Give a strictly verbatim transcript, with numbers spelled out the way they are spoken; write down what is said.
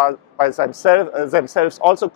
by themselves, uh, themselves also.